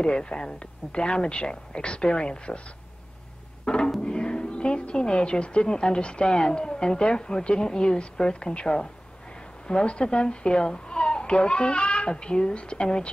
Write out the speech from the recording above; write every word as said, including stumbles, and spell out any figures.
And damaging experiences. These teenagers didn't understand and therefore didn't use birth control. Most of them feel guilty, abused, and rejected.